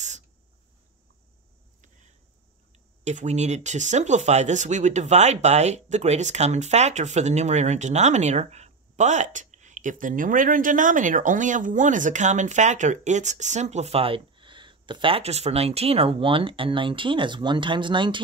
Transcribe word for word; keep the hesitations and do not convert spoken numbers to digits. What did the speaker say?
If we needed to simplify this, we would divide by the greatest common factor for the numerator and denominator, but if the numerator and denominator only have one as a common factor, it's simplified. The factors for nineteen are one and nineteen, as one times nineteen.